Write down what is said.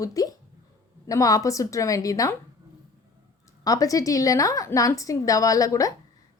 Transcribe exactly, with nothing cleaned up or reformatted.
ஊற்றி நம்ம ஆப்பம் சுற்ற வேண்டியதான். ஆப்பச்சட்டி இல்லைன்னா நான்ஸ்டிக் தவாவில் கூட.